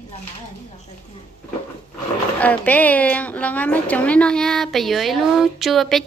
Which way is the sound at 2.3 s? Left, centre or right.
Centre.